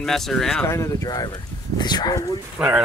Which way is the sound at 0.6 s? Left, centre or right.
Left.